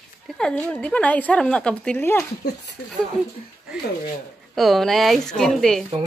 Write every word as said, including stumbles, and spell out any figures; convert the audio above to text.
Di ba, di ba na isa ram na kabutilya. Oh, na ice candy.